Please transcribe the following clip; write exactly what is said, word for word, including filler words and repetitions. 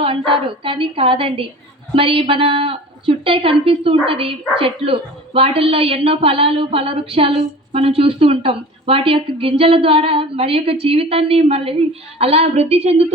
అంటారు, కానీ కాదండి. మరి మన చుట్టే కనిపిస్తూ ఉంటుంది చెట్లు, వాటిల్లో ఎన్నో ఫలాలు, ఫలవృక్షాలు మనం చూస్తూ ఉంటాం. వాటి యొక్క గింజల ద్వారా మరి యొక్క జీవితాన్ని మళ్ళీ అలా వృద్ధి చెందుతూ.